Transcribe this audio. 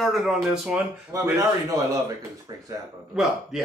Started on this one. Well, I mean, I already know I love it because it's Frank Zappa. Well, yeah.